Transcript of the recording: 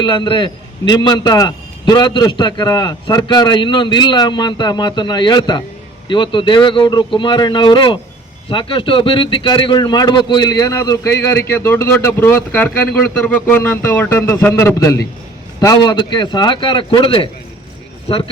ಇಲ್ಲ ಅಂದ್ರೆ ನಿಮ್ಮಂತ ದುರದೃಷ್ಟಕರ ಸರ್ಕಾರ ಇನ್ನೊಂದಿಲ್ಲ ಅಮ್ಮ ಅಂತ ಮಾತನ್ನ ಹೇಳ್ತಾ, ಇವತ್ತು ದೇವೇಗೌಡರು, ಕುಮಾರಣ್ಣ ಅವರು ಸಾಕಷ್ಟು ಅಭಿವೃದ್ಧಿ ಕಾರ್ಯಗಳನ್ನ ಮಾಡಬೇಕು, ಇಲ್ಲಿ ಏನಾದರೂ ಕೈಗಾರಿಕೆ, ದೊಡ್ಡ ದೊಡ್ಡ ಬೃಹತ್ ಕಾರ್ಖಾನೆಗಳು ತರಬೇಕು ಅನ್ನೋಂಥ ಹೊರಟಂಥ ಸಂದರ್ಭದಲ್ಲಿ ತಾವು ಅದಕ್ಕೆ ಸಹಕಾರ ಕೊಡದೆ ಸರ್ಕಾರ.